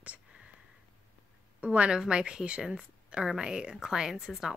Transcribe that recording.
One of my patients or my clients is not